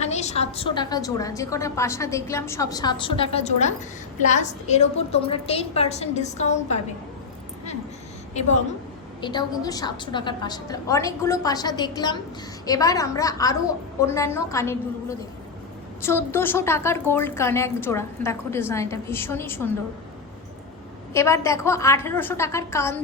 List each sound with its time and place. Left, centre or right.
0.0 s a woman's voice: centre
9.2 s a woman's voice: centre
16.0 s a woman's voice: centre
21.1 s a woman's voice: centre